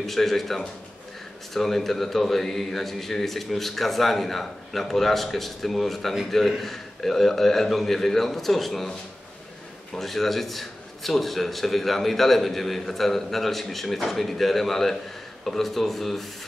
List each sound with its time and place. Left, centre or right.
0.0 s speech: centre
9.9 s speech: centre